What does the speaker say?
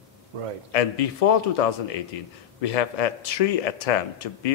Right. And before 2018, we have had three attempts to